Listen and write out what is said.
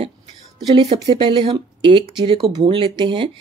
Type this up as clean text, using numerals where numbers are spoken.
तो चलिए सबसे पहले हम एक जीरे को भून लेते हैं।